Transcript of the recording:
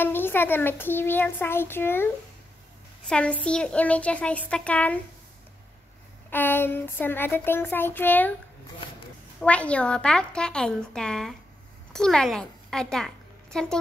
And these are the materials I drew. Some seal images I stuck on. And some other things I drew. What you're about to enter. Timalan, a dot. Something.